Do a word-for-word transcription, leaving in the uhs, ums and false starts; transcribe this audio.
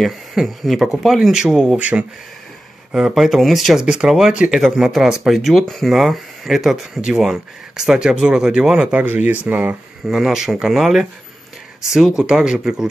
Ну, не покупали ничего, в общем. Поэтому мы сейчас без кровати. Этот матрас пойдет на этот диван. Кстати, обзор этого дивана также есть на, на нашем канале. Ссылку также прикручу.